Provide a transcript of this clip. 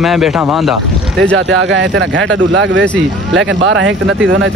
میں ٻیٹھا واندا۔ تے جا تے آ ڳئے، اتھے نا گھنٹہ ݙو لڳ ویسی، لیکن 12، 1 تے 29 ہونے۔